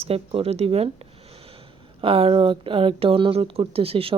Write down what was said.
Subscribe করে দিবেন। আর আরেকটা অনুরোধ করতেছি।